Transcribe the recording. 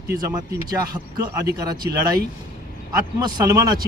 जमातींच्या हक्क अधिकाराची लढाई, आत्मसन्मानाची.